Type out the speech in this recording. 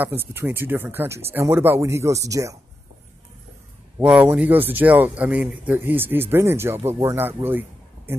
Happens between two different countries. And what about when he goes to jail? Well, when he goes to jail, I mean, he's been in jail, but we're not really.